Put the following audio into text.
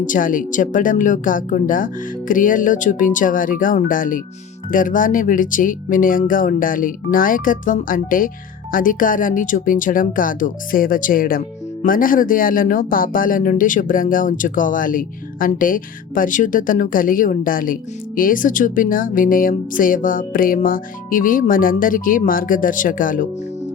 చెప్పడంలో కాకుండా క్రియల్లో చూపించేవారిగా ఉండాలి. గర్వాన్ని విడిచి వినయంగా ఉండాలి. నాయకత్వం అంటే అధికారాన్ని చూపించడం కాదు, సేవ చేయడం. మన హృదయాలను పాపాల నుండి శుభ్రంగా ఉంచుకోవాలి. అంటే పరిశుద్ధతను కలిగి ఉండాలి. యేసు చూపిన వినయం, సేవ, ప్రేమ ఇవి మనందరికీ మార్గదర్శకాలు.